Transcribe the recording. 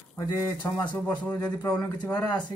ଯଦି 6 ମାସକୁ ବର୍ଷକୁ ଯଦି ପ୍ରୋବ୍ଲେମ୍ କିଛି ବାହାରେ ଆସି।